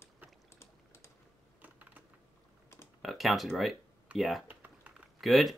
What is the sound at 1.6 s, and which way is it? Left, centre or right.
Typing, centre.